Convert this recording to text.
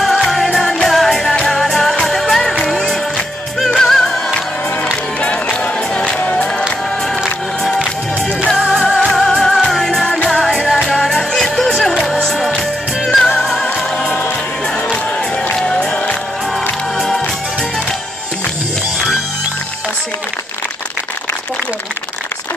А тепер ви. І дуже голосно. Спасибі. З поклоном.